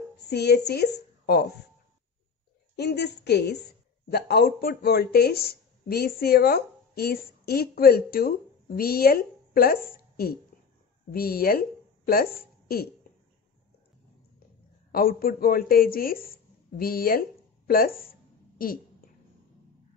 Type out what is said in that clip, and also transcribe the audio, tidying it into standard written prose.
CH is off. In this case, the output voltage V0 is equal to VL plus E. VL plus E. Output voltage is VL plus E.